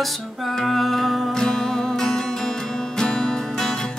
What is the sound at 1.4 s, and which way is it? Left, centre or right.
Music, centre.